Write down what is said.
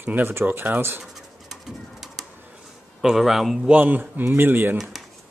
Can never draw cows. Of around 1 million.